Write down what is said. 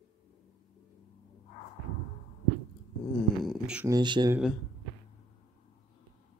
Şu ne işe yarıyor?